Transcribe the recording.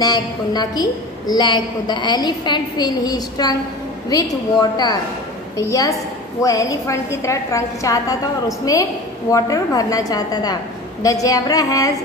नेक को, ना कि लेग को। The elephant fill his trunk with water. तो यस, वो एलिफेंट की तरह ट्रंक चाहता था और उसमें वाटर भरना चाहता था। The zebra has